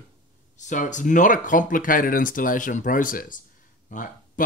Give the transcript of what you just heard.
So it's not a complicated installation process, right?